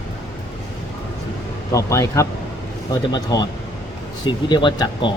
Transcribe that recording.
ต่อไปครับ เราจะมาถอด สิ่งที่เรียกว่าจักรเกาะ